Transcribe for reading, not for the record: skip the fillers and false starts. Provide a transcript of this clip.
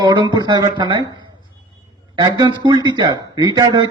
Baharampur cyber থানায়। একজন school teacher retired হয়েছে।